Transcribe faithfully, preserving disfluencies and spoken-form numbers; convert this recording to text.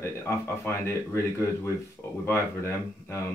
I, I find it really good with, with either of them. Um,